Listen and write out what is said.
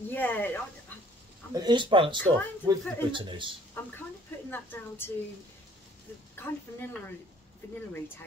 Yeah, It is balanced off with the bitterness. I'm kind of putting that down to the kind of vanilla taste.